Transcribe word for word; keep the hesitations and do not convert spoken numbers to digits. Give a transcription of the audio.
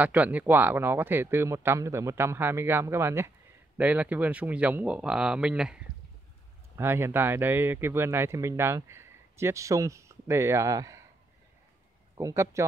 Chuẩn thì quả của nó có thể từ một trăm cho tới một trăm hai mươi gam các bạn nhé. Đây là cái vườn sung giống của à, mình này. À, hiện tại đây cái vườn này thì mình đang chiết sung để à, cung cấp cho.